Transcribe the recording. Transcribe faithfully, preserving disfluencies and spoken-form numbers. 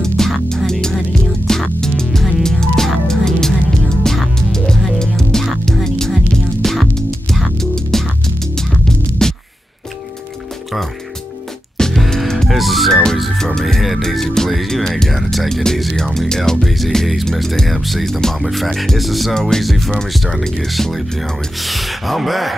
Top, honey, honey on top, honey on top, honey, honey on top, honey on top, honey, honey on top, top, top, top. Oh. This is so easy for me. Head easy, please. You ain't gotta take it easy on me. L B Z, he's Mister M C's the moment fact. This is so easy for me, starting to get sleepy on me. I'm back.